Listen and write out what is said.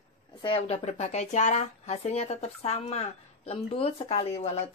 Saya udah berbagai cara, hasilnya tetap sama, lembut sekali walau.